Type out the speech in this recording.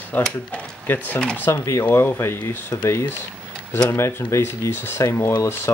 I should get some of the oil they use for these, because I'd imagine these would use the same oil as